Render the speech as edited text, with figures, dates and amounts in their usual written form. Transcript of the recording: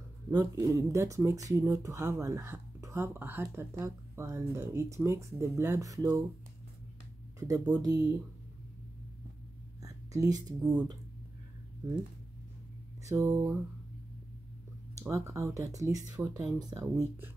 Not that makes you not to have a heart attack, and it makes the blood flow to the body at least good. So work out at least 4 times a week.